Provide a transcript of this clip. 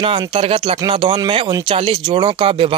अंतर्गत लखनादौन में 39 जोड़ों का विवाह।